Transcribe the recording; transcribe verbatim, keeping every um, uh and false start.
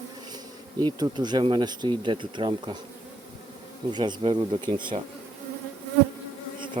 І тут уже в мене стоїть, де тут рамка. Вже зберу до кінця.